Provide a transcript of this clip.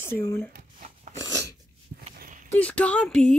Soon. There's gotta be.